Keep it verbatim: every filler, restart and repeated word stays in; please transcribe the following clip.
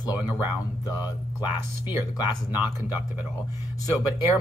Flowing around the glass sphere. The glass is not conductive at all. So, but air